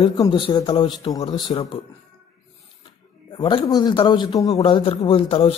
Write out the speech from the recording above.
இருக்கும் திசையில் தலை வச்சு தூங்குறது சிறப்பு. வடக்கு பகுதியில் தலை வச்சு தூங்கக்கூடாது, தெற்கு பகுதியில் தலை வச்சு.